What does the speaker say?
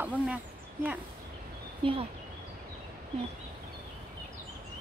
เบิ่งนะ เนี่ย นี่ค่ะ เนี่ย